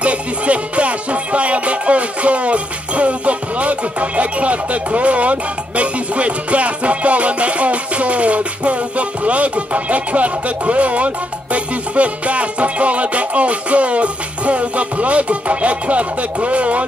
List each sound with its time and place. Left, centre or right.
0.0 s music: right